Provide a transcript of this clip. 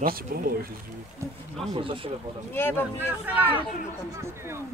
Nie, bo mi jest.